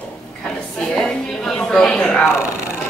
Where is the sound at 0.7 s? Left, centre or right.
Centre.